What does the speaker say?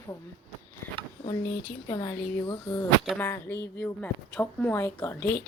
ผม วันนี้ที่จะมารีวิวก็คือ จะมารีวิว map ชกมวยก่อนที่